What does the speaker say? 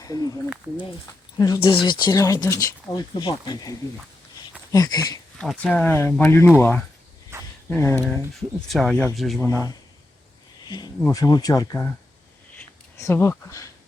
Люди звідтіля йдуть. А ось собака йде. Який? А це малінуа. Ця, як же ж вона? Ну, овчарка. Собака.